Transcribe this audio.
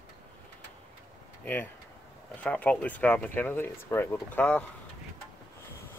Yeah, I can't fault this car mechanically. It's a great little car.